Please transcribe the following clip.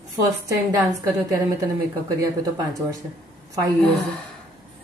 First time dance કર્યો ત્યારે મેં તને મેકઅપ કરી આપ્યો તો 5 વર્ષે, 5 યર્સ.